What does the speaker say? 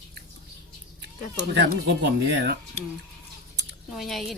แต่สน รสชาติมันกลมกล่อมดีเนาะ หน่วยใหญ่อี